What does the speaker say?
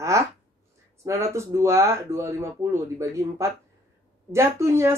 902, 250 dibagi 4, jatuhnya